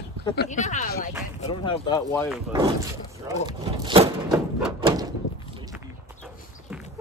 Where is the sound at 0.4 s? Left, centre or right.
Centre.